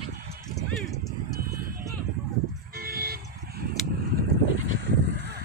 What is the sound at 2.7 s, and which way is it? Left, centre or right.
Vehicle, right.